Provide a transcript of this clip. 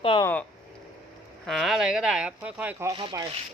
ก็ หาอะไรก็ได้ครับ ค่อยๆเคาะเข้าไป